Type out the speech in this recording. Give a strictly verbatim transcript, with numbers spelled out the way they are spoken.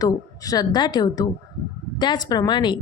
श्रद्धा ठेवतो, त्याचप्रमाणे.